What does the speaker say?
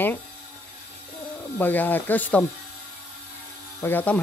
Hãng Baga Custom, Baga 82.